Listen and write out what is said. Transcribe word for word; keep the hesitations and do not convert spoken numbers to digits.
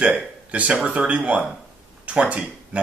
December thirty-first, twenty nineteen.